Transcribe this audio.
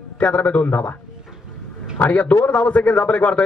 त्या दरम्यान 2 धावा आणि या 2 धावा संख्येने धावफलक वाढतोय.